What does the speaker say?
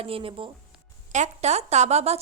বানিয়ে নেব। একটা তাওয়া বা